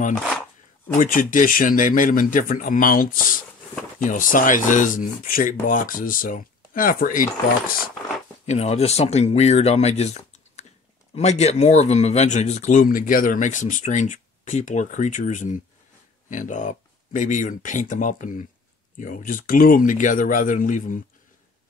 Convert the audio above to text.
On which edition. They made them in different amounts, you know, sizes and shape boxes. So for $8, you know, just something weird. I might get more of them eventually. Just glue them together and make some strange people or creatures, and maybe even paint them up and, you know, just glue them together rather than leave them.